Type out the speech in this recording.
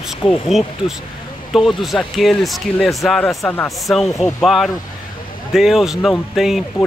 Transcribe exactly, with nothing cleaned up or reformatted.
Corruptos, todos aqueles que lesaram essa nação, roubaram. Deus não tem por